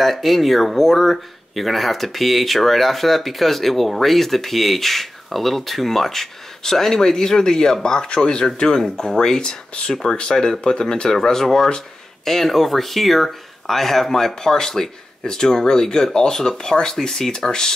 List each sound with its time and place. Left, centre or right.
0.0 s speech: centre